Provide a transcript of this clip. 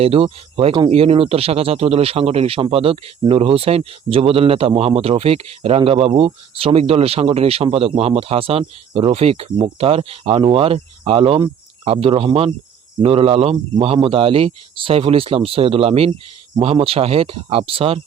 এদু, Whykong union উত্তর শাখা ছাত্রদলের সাংগঠনিক সম্পাদক নূর হোসেন, যুবদল নেতা মোহাম্মদ রফিক, রাঙ্গাবাবু, শ্রমিক দলের সাংগঠনিক সম্পাদক মোহাম্মদ হাসান, রফিক মুক্তার, আনোয়ার আলম, আব্দুর রহমান, নুরুল আলম, মোহাম্মদ আলী, সাইফুল ইসলাম, সৈয়দুল আমিন, মোহাম্মদ শাহেদ, আফসার।